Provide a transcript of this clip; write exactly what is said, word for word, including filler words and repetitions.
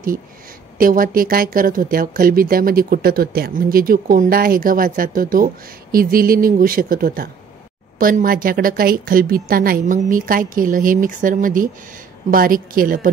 तेव्हा ते काय करत होत्या, खलबित्यामध्ये कुटत होत्या, म्हणजे जो कोंडा आहे गव्हाचा तो तो इझिली निघू शकत होता. पण माझ्याकडं काही खलबित्ता नाही, मग मी काय केलं, हे मिक्सरमध्ये बारीक केलं. पण.